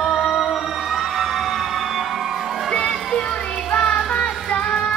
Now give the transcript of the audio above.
This beauty by my side.